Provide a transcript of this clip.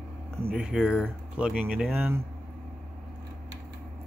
Under here, plugging it in.